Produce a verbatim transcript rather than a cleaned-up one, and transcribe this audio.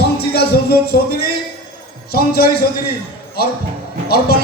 Sanchita Chowdhury, Sanchoy Chowdhury, Arpana.